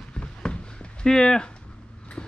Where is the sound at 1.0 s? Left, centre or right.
Centre.